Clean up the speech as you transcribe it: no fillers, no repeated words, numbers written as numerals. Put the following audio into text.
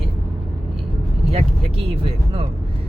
Як і ви. Ну,